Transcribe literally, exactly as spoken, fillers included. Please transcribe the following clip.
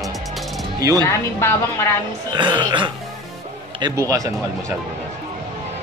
Yun. Maraming bawang, maraming sili. Eh bukas anong almusal bukas?